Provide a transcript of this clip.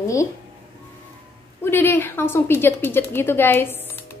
Ini udah deh, langsung pijat-pijat gitu guys.